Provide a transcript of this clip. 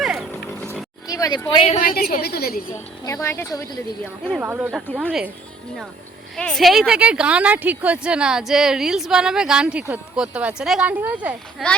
কি বলে, পরে এরকম একটা ছবি তুলে দিবি, এরকম একটা ছবি তুলে দিবি আমাকে। বাবু, ওটা কিরম রে? না। সেই থেকে গান আর ঠিক হচ্ছে না, যে রিলস বানাবে গান ঠিক করতে পারছে না। এই গান ঠিক হয়েছে?